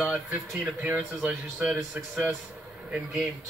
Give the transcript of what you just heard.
15 appearances, as you said, his success in game